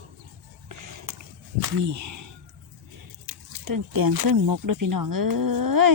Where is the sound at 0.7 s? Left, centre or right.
Right.